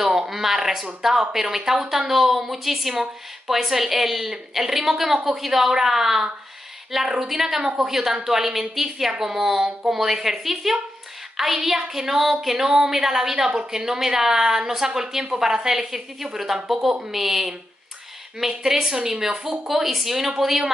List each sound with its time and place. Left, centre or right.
0.3 s a woman's voice: centre
18.7 s a woman's voice: centre
19.7 s a woman's voice: centre